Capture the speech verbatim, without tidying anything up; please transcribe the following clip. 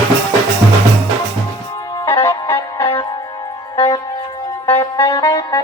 (no speech)